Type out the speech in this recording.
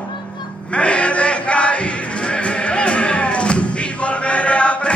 Me deja irme y volveré a.